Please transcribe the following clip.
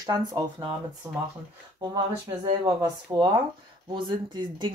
Bestandsaufnahme zu machen. Wo mache ich mir selber was vor? Wo sind die Dinge?